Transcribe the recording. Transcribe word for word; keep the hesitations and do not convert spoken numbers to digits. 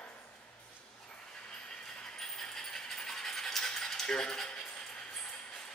Here.